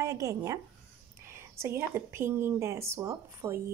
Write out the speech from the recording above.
Again, yeah. So you have the pinyin there as well for you.